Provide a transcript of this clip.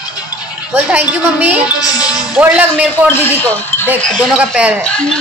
बोल thank you mummy, बोल लग मेरे को और दीदी को। देख दोनों का पैर है।